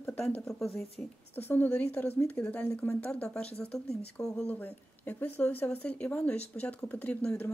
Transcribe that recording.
Питань та пропозицій. Стосовно доріг та розмітки детальний коментар дав перший заступник міського голови. Як висловився Василь Іванович, спочатку потрібно відремонтувати.